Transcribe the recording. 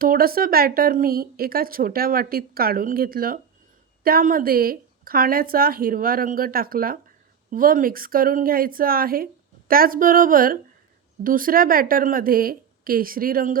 थोडंसं बॅटर मी एका छोट्या वाटीत काढून घेतलं. त्यामध्ये खाण्याचा हिरवा रंग टाकला व मिक्स करून घ्यायचं आहे. त्याचबरोबर दुसऱ्या बॅटरमध्ये केशरी रंग.